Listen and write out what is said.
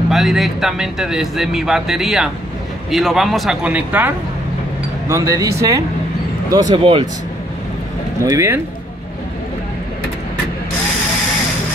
Va directamente desde mi batería y lo vamos a conectar donde dice 12 volts. Muy bien.